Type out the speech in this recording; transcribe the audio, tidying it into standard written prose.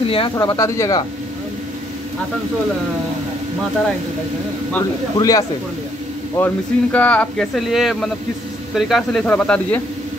लिए हैं, थोड़ा बता दीजिएगा। आसनसोल मातारा एंटरप्राइज है, पुरुलिया से। पुरुलिया। और मशीन का आप कैसे लिए, मतलब किस तरीका से लिए, थोड़ा बता दीजिए।